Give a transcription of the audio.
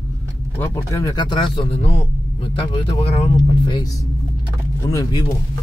Voy a ponerme acá atrás donde no me tapo. Ahorita voy a grabar uno para el Face. Uno en vivo.